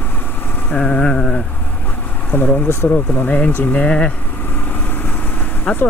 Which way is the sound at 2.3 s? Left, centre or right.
Left.